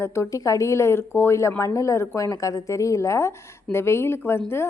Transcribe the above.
தொட்டிக்கு அடியில் இருக்கோ இல்லை மண்ணில் இருக்கோ எனக்கு அது தெரியல. இந்த வெயிலுக்கு வந்து.